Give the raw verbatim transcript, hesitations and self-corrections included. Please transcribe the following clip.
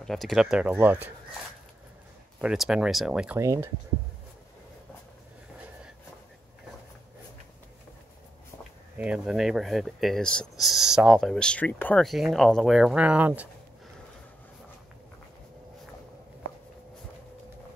I'd have to get up there to look, but it's been recently cleaned. And the neighborhood is solid with street parking all the way around.